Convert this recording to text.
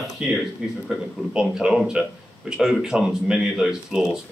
Here is a piece of equipment called a bomb calorimeter, which overcomes many of those flaws